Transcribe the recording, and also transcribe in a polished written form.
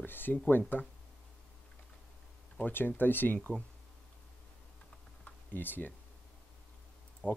50, 85 y 100.